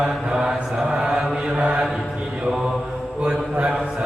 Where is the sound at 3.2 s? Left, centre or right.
Right.